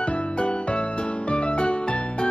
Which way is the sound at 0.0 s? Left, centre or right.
Left.